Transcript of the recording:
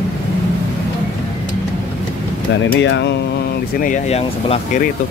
Dan ini yang di sini ya, yang sebelah kiri itu.